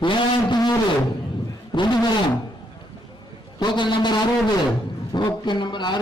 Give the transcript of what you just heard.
7100 ரெண்டு பேரும். Token number 60. Token number.